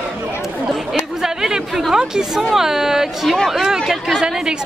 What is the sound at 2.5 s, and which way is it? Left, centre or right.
Speech, centre.